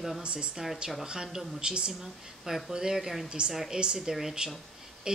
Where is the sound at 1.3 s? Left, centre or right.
Right.